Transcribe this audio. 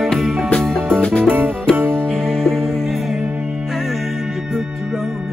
And you booked your own.